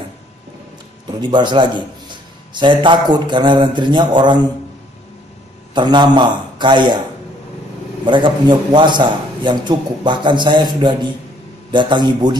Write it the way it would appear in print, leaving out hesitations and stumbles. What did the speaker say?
Terus dibalas lagi, saya takut karena rentenirnya orang ternama, kaya. Mereka punya kuasa yang cukup. Bahkan saya sudah didatangi body.